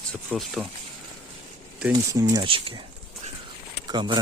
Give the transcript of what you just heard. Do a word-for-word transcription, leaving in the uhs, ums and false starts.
Це просто тенісні м'ячики. Камера.